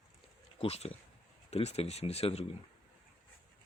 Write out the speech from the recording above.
Коштує 380 гривень.